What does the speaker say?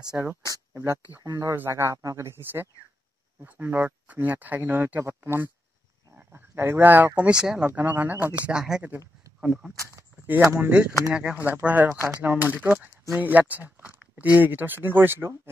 আছে আৰু এইবিলাক কি সুন্দৰ জাগা আপোনালোকে দেখিছে, সুন্দৰ ধুনীয়া ঠাই। কিন্তু এতিয়া বৰ্তমান গাড়ী ঘোঁৰা কমিছে, লকডাউনৰ কাৰণে কমিছে, আহে কেতিয়াবা এখন দুখন। বাকী এয়া মন্দিৰ ধুনীয়াকৈ সজাই পৰাই ৰখা হৈছিলে আমাৰ মন্দিৰটো। আমি ইয়াত এটি গীতৰ শ্বুটিং কৰিছিলোঁ।